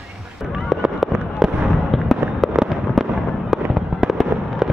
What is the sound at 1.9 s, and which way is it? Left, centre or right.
Fireworks, centre.